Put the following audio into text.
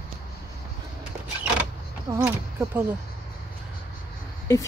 Aha, kapalı.